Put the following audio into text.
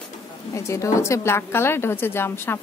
এই যে এটা হচ্ছে ব্ল্যাক কালার, এটা হচ্ছে জাম।